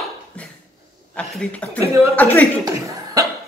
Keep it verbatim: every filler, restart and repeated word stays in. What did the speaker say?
Atrito, atrito, atrito.